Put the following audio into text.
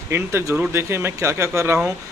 And तक ज़रूर देखें मैं क्या क्या कर रहा हूँ।